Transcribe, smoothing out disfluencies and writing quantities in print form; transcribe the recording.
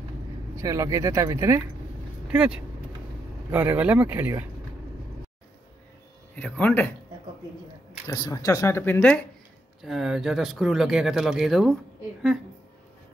ସେ ଲଗେଇଦେ ତା ଭିତରେ, ଠିକ୍ ଅଛି। ଘରେ ଗଲେ ଆମେ ଖେଳିବା। ଏଇଟା କ'ଣଟା? ଚଷମା। ଚଷମାଟା ପିନ୍ଧେ, ଯେଉଁଟା ସ୍କ୍ରୁ ଲଗେଇବା କଥା ଲଗେଇଦେବୁ। ହଁ।